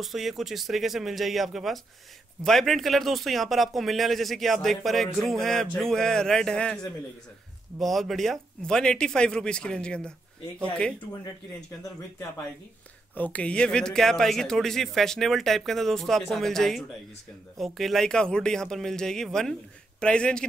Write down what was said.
दोस्तों ये कुछ इस तरीके से मिल जाएगी आपके पास। वाइब्रेंट कलर दोस्तों यहाँ पर आपको मिलने वाले, जैसे कि आप देख पा रहे हैं ग्रू है, ब्लू है, रेड है, चीजें मिलेगी सर। बहुत बढ़िया। 185 रुपीज की रेंज के अंदर। एक ओके, 200 की रेंज के अंदर विद कैप आएगी। ओके, ये विद कैप आएगी, थोड़ी सी फैशनेबल टाइप के अंदर दोस्तों आपको मिल जाएगी। इसके अंदर। Okay, like a hood यहाँ पर मिल जाएगी। One price range की।